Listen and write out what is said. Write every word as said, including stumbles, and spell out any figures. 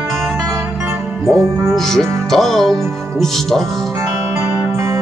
Может, там в кустах.